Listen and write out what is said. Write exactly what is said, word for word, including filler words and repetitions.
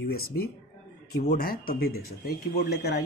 U S B keyboard है तो भी देख सकते हैं। कीबोर्ड लेकर आइए।